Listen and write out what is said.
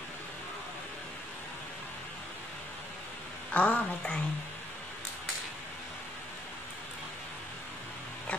อ๋อไม่ไกล